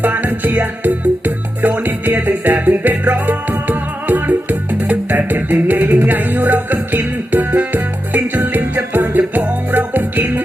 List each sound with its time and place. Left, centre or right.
0.0 s music: right